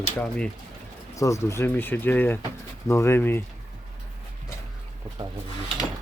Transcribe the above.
Co z dużymi się dzieje, nowymi. Pokażę wam jeszcze.